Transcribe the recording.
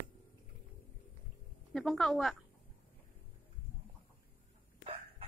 Napang kauwa.